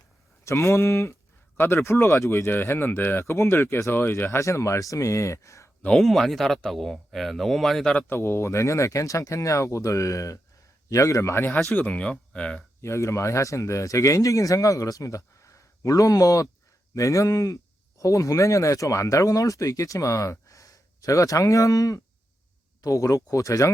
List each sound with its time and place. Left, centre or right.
0.4 s speech: left
4.3 s speech: left
5.9 s speech: centre
8.0 s speech: left
12.3 s speech: centre
12.8 s speech: left
20.5 s speech: left